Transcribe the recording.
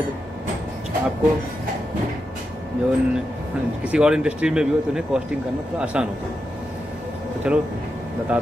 आपको जो किसी और इंडस्ट्री में भी हो तो उन्हें कॉस्टिंग करना थोड़ा आसान हो जाए। तो चलो बता।